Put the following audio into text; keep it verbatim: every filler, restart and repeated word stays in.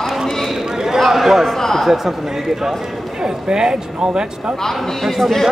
What? Is that something that we get back? Yeah, his badge and all that stuff.